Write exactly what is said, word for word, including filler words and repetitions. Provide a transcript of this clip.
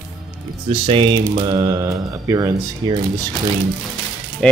It's the same uh, appearance here in the screen.